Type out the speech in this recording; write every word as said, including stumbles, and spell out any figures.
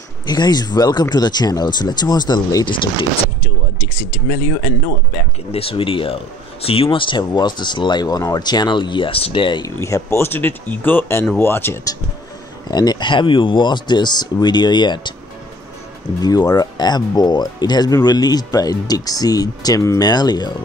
Hey guys, welcome to the channel. So let's watch the latest updates of Toa, Dixie D'Amelio and Noah back in this video. So you must have watched this live on our channel yesterday. We have posted it, you go and watch it. And have you watched this video yet? You are a boy. It has been released by Dixie D'Amelio.